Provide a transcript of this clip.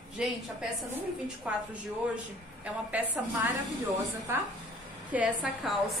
Gente, a peça número 24 de hoje é uma peça maravilhosa, tá? Que é essa calça.